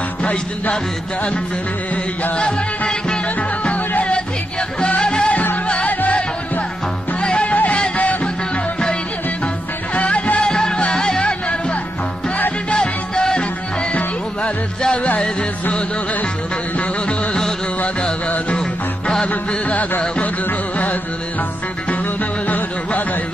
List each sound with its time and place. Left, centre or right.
0.2 s music: left
2.3 s music: left
5.9 s music: left
7.2 s music: left
9.9 s music: left
10.4 s music: centre
12.6 s music: centre
14.8 s music: left
19.2 s music: left